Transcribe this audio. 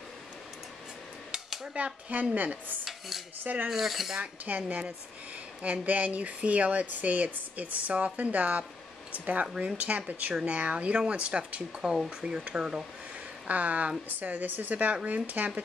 For about 10 minutes. You just set it under there, come back in 10 minutes, and then you feel it. See, it's softened up. It's about room temperature now. You don't want stuff too cold for your turtle. So this is about room temperature.